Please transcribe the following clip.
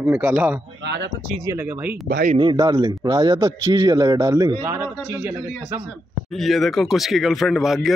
निकाला। राजा तो चीज ही अलग है भाई। भाई नहीं डार्लिंग, राजा तो चीज ही अलग है डार्लिंग। राजा तो चीज ही अलग है कसम। ये देखो कुछ की गर्लफ्रेंड भाग गई।